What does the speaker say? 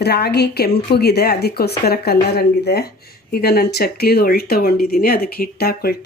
ರಾಗಿ ಕೆಂಪುಗಿದೆ, ಅದಕ್ಕೋಸ್ಕರ ಕಲರ್ ಹಂಗಿದೆ. ಈಗ ನಾನು ಚಕ್ಲಿದು ಒಳ್ಳು ತೊಗೊಂಡಿದ್ದೀನಿ, ಅದಕ್ಕೆ ಹಿಟ್ಟು ಹಾಕೊಳ್ತಾ.